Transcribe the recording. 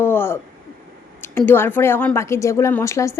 দেওয়ার পরে এখন বাকি যেগুলো মশলা আছে।